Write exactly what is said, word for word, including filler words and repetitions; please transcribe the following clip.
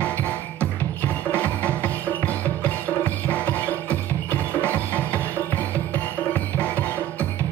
(no speech)